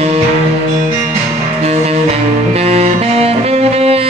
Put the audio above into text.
(no speech)